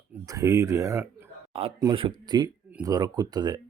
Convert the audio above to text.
ಧೈರ್ಯ, ಆತ್ಮಶಕ್ತಿ ದೊರಕುತ್ತದೆ.